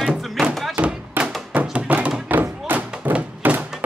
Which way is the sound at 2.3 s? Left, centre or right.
Right.